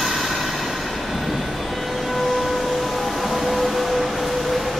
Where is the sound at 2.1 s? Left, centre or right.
Centre.